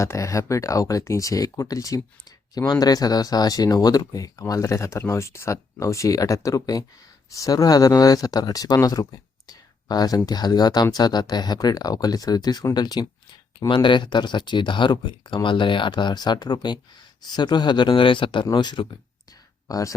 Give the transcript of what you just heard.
जात आहे हायब्रिड, अवकाळी 301 क्विंटलची. किमान दर आहे 7690 रुपये, कमाल दर आहे 7978 रुपये, सर्वसाधारण दर आहे 7850 रुपये. बाजार समिती हदगाव तामसा जात आहे हायब्रिड, अवकाळी 37 क्विंटलची. किमान दर आहे 7710 रुपये, कमाल दर आहे 8060 रुपये, सर्वसाधारण दर आहे 7900 रुपये. बाजार.